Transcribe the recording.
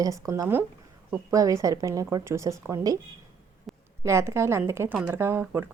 వేసుకుందాము. ఉప్పు అవి సరిపోయినా కూడా చూసేసుకోండి. లేతకాయలు అందుకే తొందరగా.